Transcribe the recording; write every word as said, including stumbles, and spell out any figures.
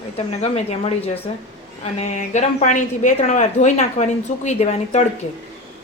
એ તમને ગમે ત્યાં મળી જશે. અને ગરમ પાણીથી બે ત્રણ વાર ધોઈ નાખવાની, સૂકવી દેવાની તડકે.